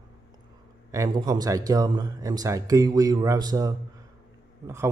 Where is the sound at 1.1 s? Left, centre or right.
Centre.